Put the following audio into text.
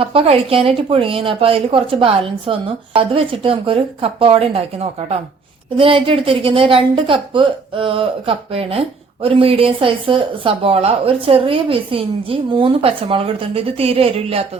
കപ്പ കഴിക്കാനായിട്ട് പുഴുങ്ങിയാണ്. അപ്പൊ അതിൽ കുറച്ച് ബാലൻസ് വന്നു. അത് വെച്ചിട്ട് നമുക്കൊരു കപ്പവട ഉണ്ടാക്കി നോക്കാം കേട്ടോ. ഇതിനായിട്ട് എടുത്തിരിക്കുന്നത് 2 കപ്പ് കപ്പയാണ്, ഒരു മീഡിയം സൈസ് സബോള, ഒരു ചെറിയ പീസ് ഇഞ്ചി, 3 പച്ചമുളക് എടുത്തിട്ടുണ്ട്. ഇത് തീരെ എരിവില്ലാത്തത്.